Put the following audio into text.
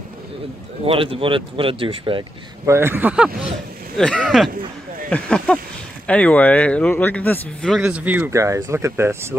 What a douchebag. But anyway, look at this view, guys. Look at this.